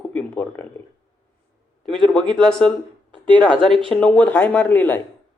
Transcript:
खूप इम्पॉर्टंट आहे. तुम्ही जर बघितलं असेल तर 13,190 हाय मारलेला आहे.